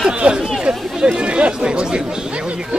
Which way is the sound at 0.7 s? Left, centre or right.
Right.